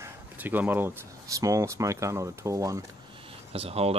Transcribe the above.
Particular model, it's a small smoker, not a tall one. Has a holder.